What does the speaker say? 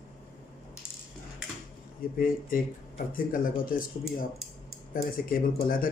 ये पे एक अर्थिंग का लगा होता है, इसको भी आप पहले से केबल को अलहदा।